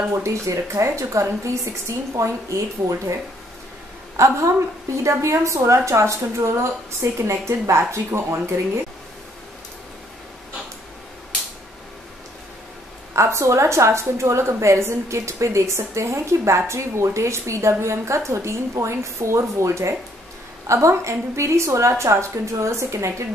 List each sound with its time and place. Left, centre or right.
0.2 s a woman's voice: right
4.2 s a woman's voice: right
13.1 s a woman's voice: right